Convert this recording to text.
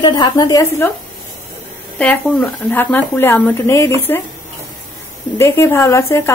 এটা ঢাকনা দেওয়া ছিল, তাই এখন ঢাকনা খুলে আম্মু একটু নেড়ে দিছে, দেখে ভালো লাগছে।